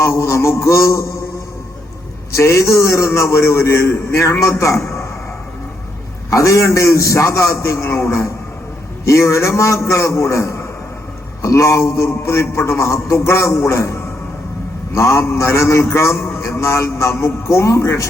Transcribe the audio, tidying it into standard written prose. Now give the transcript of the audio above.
നമുക്ക് ചെയ്തു തരുന്ന ഒരു നിഅമത്താണ്. അതുകൊണ്ട് ഈ സാദാത്യങ്ങളോട്, ഈ ഉലമാക്കളെ കൂടെ, അള്ളാഹു തൃപ്തിപ്പെട്ട മഹത്തുക്കളെ കൂടെ നാം നിലനിൽക്കണം. എന്നാൽ നമുക്കും രക്ഷ.